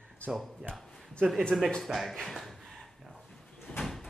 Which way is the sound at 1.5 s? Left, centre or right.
Centre.